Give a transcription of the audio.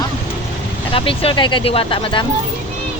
Naka-picture kay Diwata, madam?